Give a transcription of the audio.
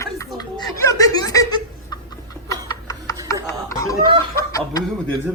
야, 냄새. 아, 무슨 냄새.